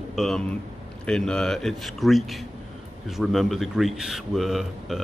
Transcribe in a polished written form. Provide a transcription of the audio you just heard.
It's Greek, because remember the Greeks were